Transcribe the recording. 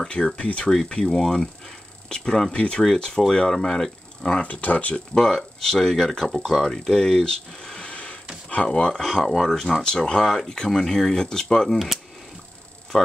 Here, P3, P1. Just put on P3, it's fully automatic. I don't have to touch it. But say you got a couple cloudy days, hot water's not so hot. You come in here, you hit this button, fire.